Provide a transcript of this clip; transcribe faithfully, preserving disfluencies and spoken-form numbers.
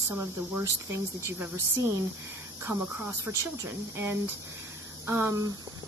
Some of the worst things that you've ever seen come across for children. And um,